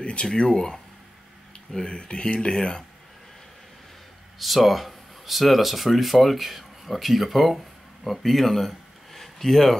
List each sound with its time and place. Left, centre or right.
0.0 s speech: left
4.4 s speech: centre